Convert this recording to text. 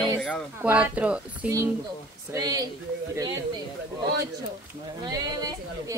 4, 5, 6, 7, 8, 9,